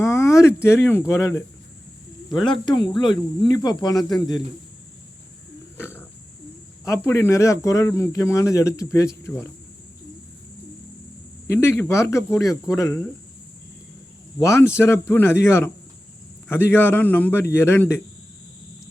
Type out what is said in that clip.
மாதிரி தெரியும் குறள். விளக்கம் உள்ள உன்னிப்பாக போனாத்தான் தெரியும். அப்படி நிறையா குறள் முக்கியமானது எடுத்து பேசிக்கிட்டு வரோம். இன்றைக்கு பார்க்கக்கூடிய குறள் வான் சிறப்புன்னு அதிகாரம், அதிகாரம் நம்பர் 2.